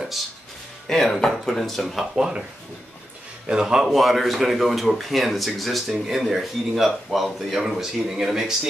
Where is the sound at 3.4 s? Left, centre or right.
Centre.